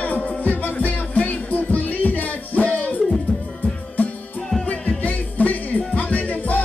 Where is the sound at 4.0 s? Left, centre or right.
Left.